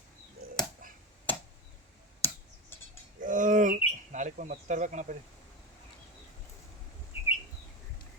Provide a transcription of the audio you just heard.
ನಾಳೆಗೆ ಒಂದು ಮತ್ತೆ ತರ್ಬೇಕು ಕಣಪ್ಪಾಜಿ.